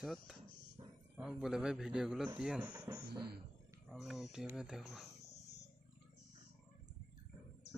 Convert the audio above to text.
আমাকে বলে ভাই ভিডিওগুলো দিয়েন, আমি ইউটিউবে দেখবো।